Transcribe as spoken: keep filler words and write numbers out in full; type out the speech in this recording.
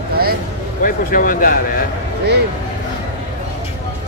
Eh? Poi possiamo andare, eh? Sì.